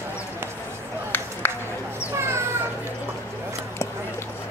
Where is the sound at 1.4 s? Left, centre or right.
Left.